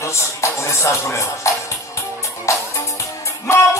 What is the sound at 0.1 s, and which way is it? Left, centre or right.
Music, left.